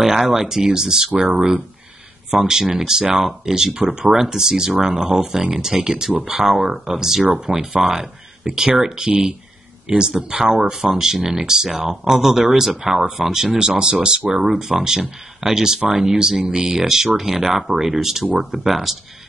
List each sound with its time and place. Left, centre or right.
0.0 s speech: centre
2.3 s speech: centre